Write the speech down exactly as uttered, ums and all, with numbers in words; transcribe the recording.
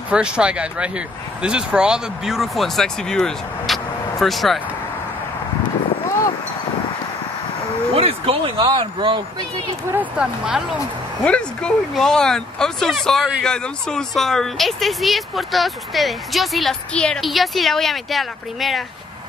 First try, guys, right here. This is for all the beautiful and sexy viewers. First try. Oh. What is going on, bro? Pensé que fueras tan malo. What is going on? I'm so sorry, guys. I'm so sorry. Este sí es por todos ustedes. Yo sí los quiero. Y yo sí la voy a meter a la primera.